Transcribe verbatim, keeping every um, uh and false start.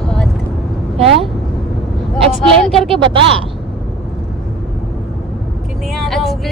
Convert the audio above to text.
है? एक्सप्लेन करके बता।